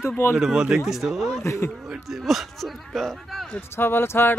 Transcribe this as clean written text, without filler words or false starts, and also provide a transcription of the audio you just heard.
তো বল, বল দেখছিস তো? ওই যে, ওই যে বল, ছক্কা। 6 বলে 6।